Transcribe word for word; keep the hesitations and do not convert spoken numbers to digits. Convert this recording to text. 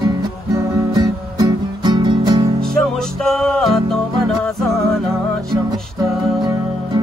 शमुश्ता तो मना जाना शमुश्ता।